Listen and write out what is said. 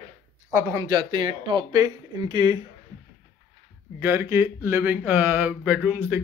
अब हम जाते हैं टॉप पे, इनके घर के लिविंग बेडरूम्स।